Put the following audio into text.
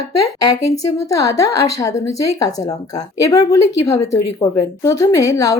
লাগবে 1 ইঞ্চির মতো আদা আর স্বাদ অনুযায়ী কাঁচা লঙ্কা। এবার বলি কিভাবে তৈরি করবেন। প্রথমে লাউ।